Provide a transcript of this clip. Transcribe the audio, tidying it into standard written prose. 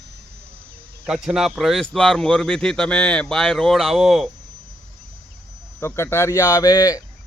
કચ્છના પ્રવેશદ્વાર મોરબીથી તમે બાય રોડ આવો તો કટારિયા આવે.